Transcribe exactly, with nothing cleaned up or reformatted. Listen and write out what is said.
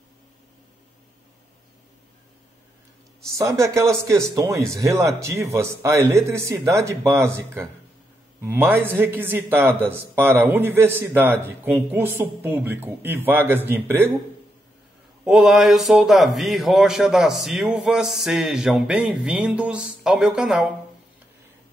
Sabe aquelas questões relativas à eletricidade básica mais requisitadas para a universidade, concurso público e vagas de emprego? Olá, eu sou Davi Rocha da Silva, sejam bem-vindos ao meu canal.